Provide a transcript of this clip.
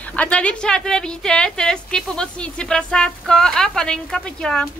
A tady, přátelé, vidíte, Teresky, pomocníci, prasátko a panenka Peťa.